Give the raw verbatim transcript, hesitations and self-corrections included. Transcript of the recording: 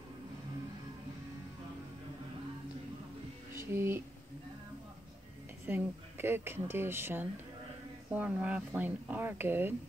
She is in good condition. Bore and rifling are good.